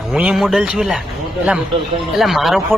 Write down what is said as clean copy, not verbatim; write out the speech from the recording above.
હું એ મોડલ છું. એલા એલા એલા, મારો ફોટો.